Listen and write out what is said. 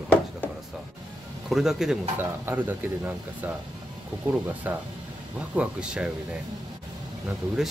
話だからさ、これだけでもさ、あるだけでなんかさ、心がさ、ワクワクしちゃうよね。なんか嬉し